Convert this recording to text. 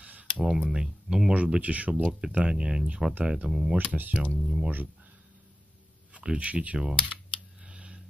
Ломаный. Ну, может быть, еще блок питания, не хватает ему мощности, он не может включить его.